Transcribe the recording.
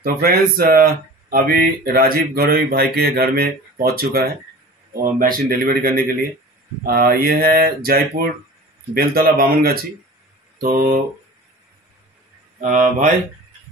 तो फ्रेंड्स, अभी राजीव घरोई भाई के घर में पहुंच चुका है और मशीन डिलीवरी करने के लिए। ये है जयपुर बेलतला बामनगाछी। तो भाई।